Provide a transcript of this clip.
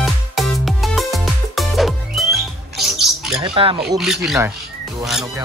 เดี๋ยวให้ป้ามาอุ้มพี่ชินหน่อยดูฮะนกแก้ว